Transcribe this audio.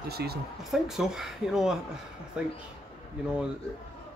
The season? I think so. You know, I think, you know,